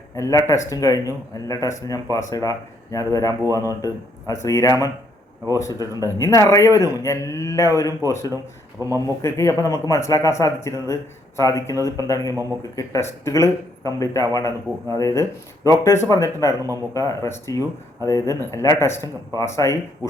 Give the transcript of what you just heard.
എല്ലാ ടെസ്റ്റും കഴിഞ്ഞു, എല്ലാ ടെസ്റ്റും ഞാൻ പാസ് ചെയ്താ, ഞാനത് വരാൻ പോവാന്ന് പറഞ്ഞിട്ട് ആ ശ്രീരാമൻ പോസ്റ്റ് ഇട്ടിട്ടുണ്ട്. ഇനി നിറയെ വരും, ഇനി എല്ലാവരും പോസ്റ്റ് ഇടും. അപ്പോൾ മമ്മൂക്കയ്ക്ക് അപ്പോൾ നമുക്ക് മനസ്സിലാക്കാൻ സാധിക്കുന്നത് ഇപ്പം എന്താണെങ്കിൽ മമ്മൂക്കയ്ക്ക് ടെസ്റ്റുകൾ കംപ്ലീറ്റ് ആവാണ്ടാണ് അതായത് ഡോക്ടേഴ്സ് പറഞ്ഞിട്ടുണ്ടായിരുന്നു മമ്മൂക്ക റെസ്റ്റ് ചെയ്യൂ, അതായത് എല്ലാ ടെസ്റ്റും പാസ്സായി.